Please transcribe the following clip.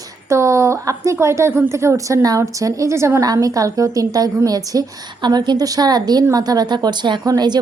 তো আপনি কয়টায় ঘুম থেকে উঠছেন না উঠছেন, এই যে যেমন আমি কালকেও 3টায় ঘুমিয়েছি, আমার কিন্তু সারা দিন মাথা ব্যথা করছে। এখন এই যে।